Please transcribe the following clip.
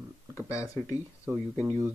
capacity, so you can use